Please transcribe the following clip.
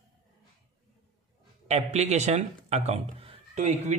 Application account. To equity.